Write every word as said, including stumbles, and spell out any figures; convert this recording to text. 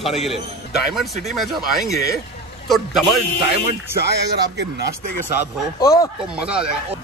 खाने के लिए। डायमंड सिटी में जब आएंगे तो डबल डायमंड चाय अगर आपके नाश्ते के साथ हो तो मजा आ जाएगा।